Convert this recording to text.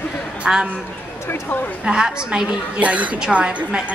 Perhaps maybe, you know, you could try.